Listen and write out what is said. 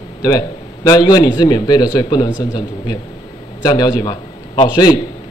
对不对？那因为你是免费的，所以不能生成图片，这样了解吗？好，所以。